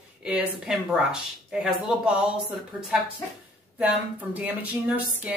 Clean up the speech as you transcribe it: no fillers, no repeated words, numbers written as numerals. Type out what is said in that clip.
is a pin brush. It has little balls that protect them from damaging their skin.